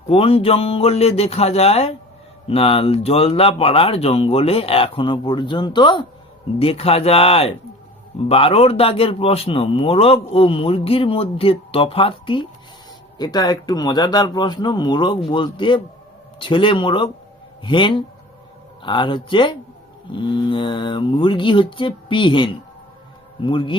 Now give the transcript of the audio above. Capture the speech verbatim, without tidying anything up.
কোন জঙ্গলে দেখা যায়? না, জলদাপাড়ার জঙ্গলে এখনো পর্যন্ত দেখা যায়। বারোর দাগের প্রশ্ন, মোরগ ও মুরগির মধ্যে তফাৎ কি? এটা একটু মজাদার প্রশ্ন। মোরগ বলতে ছেলে মোরগ হেন, আর হচ্ছে মুরগি হচ্ছে পিহেন। মুরগি।